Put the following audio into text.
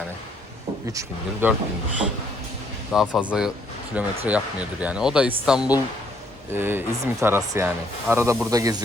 3000'dir, 4000'dir. Daha fazla kilometre yapmıyordur yani. O da İstanbul İzmit arası yani. Arada burada geziyor.